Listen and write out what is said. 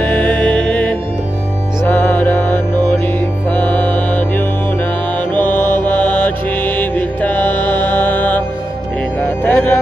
Saranno linfa di una nuova civiltà e la terra.